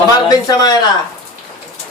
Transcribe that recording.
Marvin Samara.